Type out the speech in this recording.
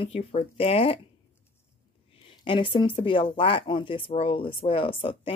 Thank you for that. And it seems to be a lot on this roll as well. So thank